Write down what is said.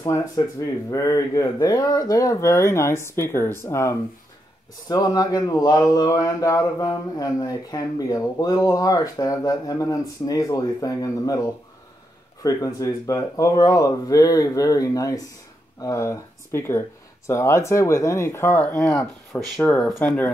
Slant 6V, very good. They are very nice speakers. Still, I'm not getting a lot of low end out of them, and they can be a little harsh. They have that eminence nasally thing in the middle frequencies, but overall, a very, very nice speaker. So I'd say with any car amp, for sure, Fender.